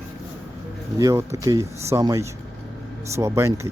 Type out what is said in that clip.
Є отакий самий слабенький.